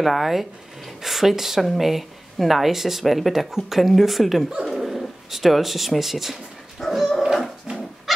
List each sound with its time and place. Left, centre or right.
0.0 s speech: centre
6.8 s dog: centre
7.7 s dog: right